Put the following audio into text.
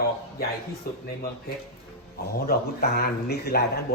ดอกใหญ่ที่สุดในเมืองเพชร อ๋อ ดอกพุตานนี่คือลายด้านบน.